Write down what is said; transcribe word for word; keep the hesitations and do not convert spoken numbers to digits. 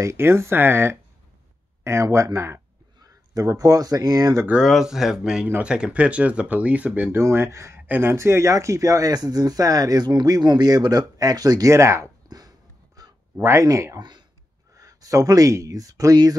Inside and whatnot. The reports are in. The girls have been, you know, taking pictures. The police have been doing. And until y'all keep y'all asses inside is when we won't be able to actually get out. Right now. So please, please.